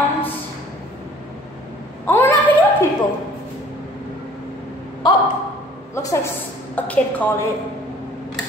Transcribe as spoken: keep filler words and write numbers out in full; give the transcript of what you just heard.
Oh, we're not picking up people. Oh, looks like a kid called it.